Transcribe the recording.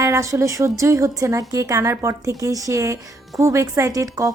আর আসলে সহ্যই হচ্ছে না, কেক আনার পর থেকে সে খুব এক্সাইটেড।